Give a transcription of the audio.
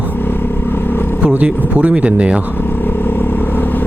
보름이 됐네요.